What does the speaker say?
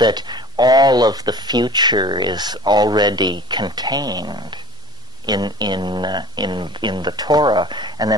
That all of the future is already contained in the Torah, and then.